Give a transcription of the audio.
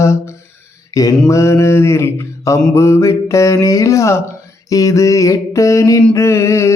என் மனதில் அம்பு விட்ட நிலா இது எட்ட நின்று.